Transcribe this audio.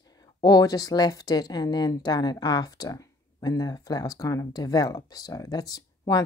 or just left it and then done it after when the flowers kind of develop. So that's one